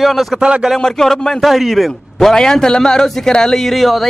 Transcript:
Iska tala galeen markii hore ma intaa hariibeen. War ayaanta lama aroosi karaa la yidhi.